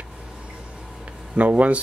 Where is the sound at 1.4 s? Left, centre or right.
Right.